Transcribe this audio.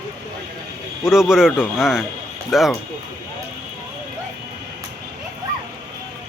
পুরো উপরে ওঠো। হ্যাঁ, দাও।